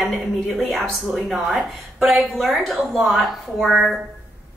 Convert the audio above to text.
Immediately? Absolutely not. But I've learned a lot for